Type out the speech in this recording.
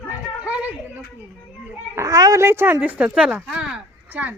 आव, लय छान दिसत. चला. हा, छान.